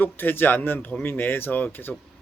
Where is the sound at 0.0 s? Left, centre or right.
Left.